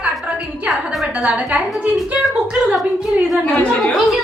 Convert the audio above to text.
കട്ടറൊക്കെ എനിക്ക് അർഹതപ്പെട്ടതാണ്. കാരണം വെച്ചാൽ എനിക്കാണ് ബുക്കുള്ളത്, അപ്പൊ എനിക്ക് എഴുതാൻ.